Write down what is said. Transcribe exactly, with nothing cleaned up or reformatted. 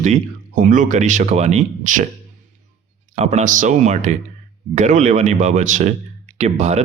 સુધી હુમલો કરી શકવાની છે. આપણા સૌ માટે ગર્વ લેવાની બાબત છે કે ભારત.